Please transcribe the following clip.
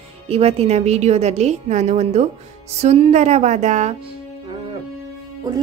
ಇವತ್ತಿನ ವಿಡಿಯೋದಲ್ಲಿ ನಾನು ಒಂದು ಸುಂದರವಾದ.